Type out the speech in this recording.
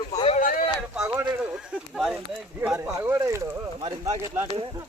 మరి ఇందాక ఎట్లాంటివి?